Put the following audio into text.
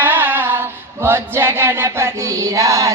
Bojja Ganapati.